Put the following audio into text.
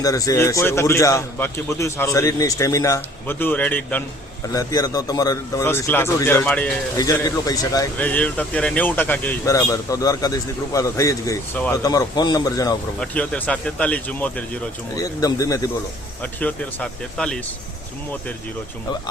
અંદર છે એ કોઈ તકલીફ ઉર્જા, નહીં. બાકી બધું સારું. શરીરની સ્ટેમિના? બધું રેડી, ડન. એટલે અત્યારે તો તમારો First class. અત્યારે રિઝલ્ટ કેટલું કહી શકાય? રિઝલ્ટ અત્યારે 90% કહી છે. બરાબર, તો દ્વારકાધીશની કૃપા તો થઈ જ ગઈ. સવાલ. તો તમારો ફોન નંબર જણાવો પ્રભુ. 78743 74074. એકદમ ધીમેથી બોલો. 78743 74074. હવે.